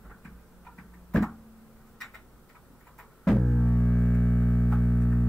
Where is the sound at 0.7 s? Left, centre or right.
Centre.